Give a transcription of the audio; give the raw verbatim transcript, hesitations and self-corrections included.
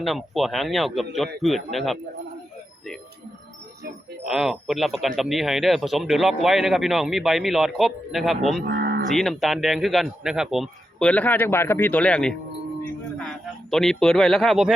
น้ำพัวหางเงาเกือบจดพื้นนะครับ นี่ อ้าวเพิ่นรับประกันตำหนี้ให้เด้อผสมเดือล็อกไว้นะครับพี่น้องมีใบมีหลอดครบนะครับ ผมสีน้ำตาลแดงคือกันนะครับ ผมเปิดราคาจักบาทครับพี่ตัวแรกนี่ ตัวนี้เปิดไว้ราคาบ่แพง